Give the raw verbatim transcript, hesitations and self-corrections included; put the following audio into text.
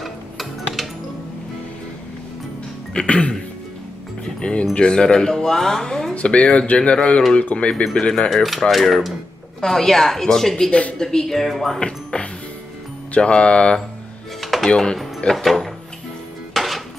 In general. Dalawang. Sabi yung general rule, kung may bibili ng air fryer. Oh yeah, it Wag- should be the, the bigger one. Tsaka yung ito.